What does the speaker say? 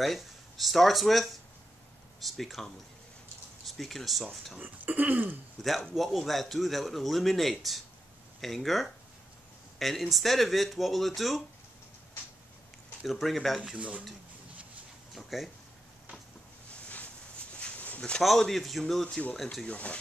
Right? Starts with speak calmly. Speak in a soft tone. What will that do? That would eliminate anger. And instead of it, what will it do? It'll bring about humility. Okay? The quality of humility will enter your heart.